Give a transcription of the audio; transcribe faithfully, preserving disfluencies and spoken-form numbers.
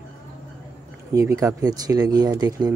ये भी काफ़ी अच्छी लगी है देखने में।